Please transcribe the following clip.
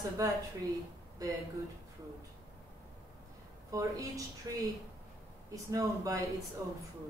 A bad tree bear good fruit. For each tree is known by its own fruit.